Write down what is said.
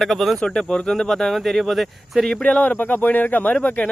நடக்க போகுதுன்னு சொல்லிட்டு பொறுத்து வந்து பார்த்தாங்க தெரிய போகுது. சரி, இப்படியெல்லாம் ஒரு பக்கம் போயின்னு இருக்க, மறுபக்கம்.